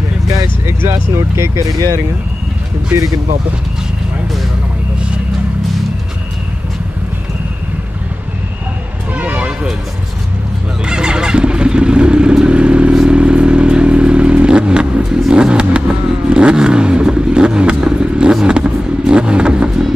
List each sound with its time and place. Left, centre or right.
0.3 s vehicle: right
1.1 s speech: right
9.1 s a sound: right
10.9 s vehicle: centre